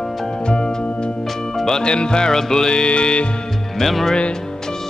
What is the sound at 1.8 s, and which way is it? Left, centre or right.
Music, left.